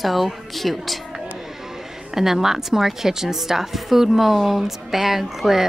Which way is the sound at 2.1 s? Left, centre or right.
Centre.